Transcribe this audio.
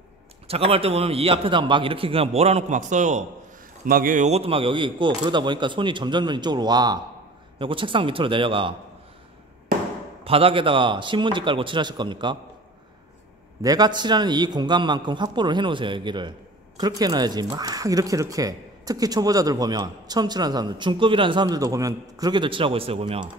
작업할 때 보면 이 앞에다 막 이렇게 그냥 몰아놓고 막 써요. 막 요것도 막 여기 있고 그러다 보니까 손이 점점 이쪽으로 와. 그리고 책상 밑으로 내려가. 바닥에다가 신문지 깔고 칠하실 겁니까? 내가 칠하는 이 공간만큼 확보를 해놓으세요, 여기를. 그렇게 해놔야지. 막 이렇게 이렇게. 특히 초보자들 보면, 처음 칠하는 사람들, 중급이라는 사람들도 보면 그렇게들 칠하고 있어요, 보면.